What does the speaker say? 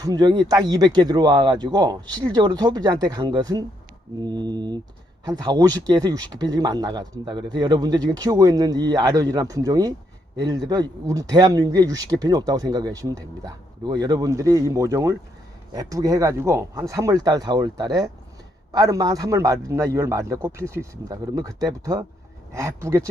품종이 딱 200개 들어와 가지고 실질적으로 소비자한테 간 것은 한 4, 50개에서 60개 지금 안 나갔습니다. 그래서 여러분들 지금 키우고 있는 이 아련이라는 품종이 예를 들어 우리 대한민국에 60개 편이 없다고 생각하시면 됩니다. 그리고 여러분들이 이 모종을 예쁘게 해가지고 한 3월달, 4월달에 빠르면 한 3월 말이나 2월 말이나 꽃 필 수 있습니다. 그러면 그때부터 예쁘게.